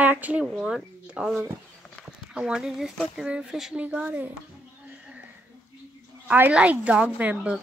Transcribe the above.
I actually want all of it. I wanted this book and I officially got it. I like Dogman book.